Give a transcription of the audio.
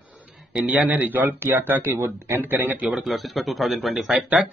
India ने resolve किया था कि वो एंड करेंगे ट्यूबरकुलोसिस को 2025 तक।